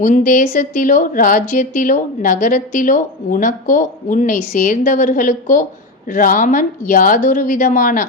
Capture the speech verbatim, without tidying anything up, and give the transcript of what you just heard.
உன் தேசத்திலோ ராஜ்யத்திலோ நகரத்திலோ உனக்கோ உன்னைச் சேர்ந்தவர்களுக்கோ இராமன் யாதொரு விதமான.